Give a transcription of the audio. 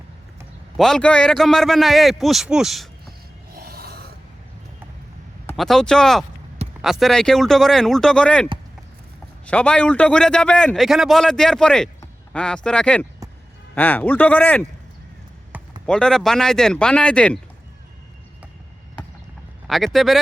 বল কেউ এরকম মারবেন না, এই পুশ পুশ, মাথা উচ্চ, আস্তে রাইখে উল্টো করেন, উল্টো করেন, সবাই উল্টো ঘুরে যাবেন এখানে বল দেওয়ার পরে। হ্যাঁ, আস্তে রাখেন, হ্যাঁ উল্টো করেন, বলটারে বানাই দেন, বানাই দেন, আগের বেড়ে।